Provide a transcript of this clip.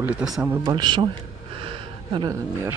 Это самый большой размер.